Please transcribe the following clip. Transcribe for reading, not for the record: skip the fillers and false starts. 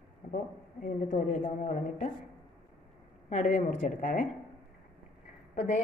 അപ്പോൾ ഇതിന്റെ തൊലിയെല്ലാം ഒന്ന് കളഞ്ഞിട്ട് നടുവേ മുറിച്ചെടുക്കാവേ. അപ്പോൾ ദേ.